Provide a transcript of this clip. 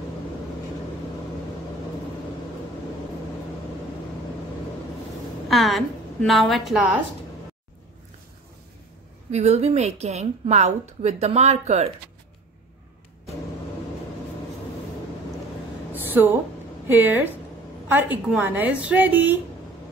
And now at last, we will be making mouth with the marker. So here's our iguana is ready.